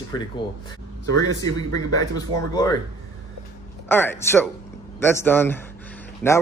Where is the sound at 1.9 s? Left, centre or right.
Centre.